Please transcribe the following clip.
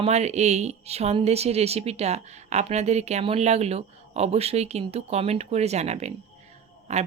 আমার এই সন্দেশের রেসিপিটা আপনাদের কেমন লাগলো অবশ্যই কিন্তু কমেন্ট করে জানাবেন। আর